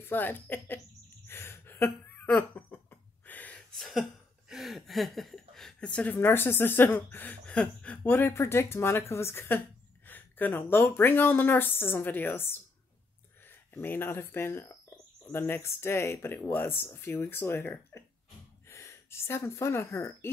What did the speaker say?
Fun. So, instead of narcissism, would I predict Monica was gonna bring on the narcissism videos? It may not have been the next day, but it was a few weeks later. She's having fun on her.